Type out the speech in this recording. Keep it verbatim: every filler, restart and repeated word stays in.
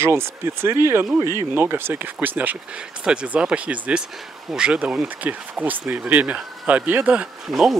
Джонс пиццерия, ну и много всяких вкусняшек. Кстати, запахи здесь уже довольно-таки вкусные. Время обеда, но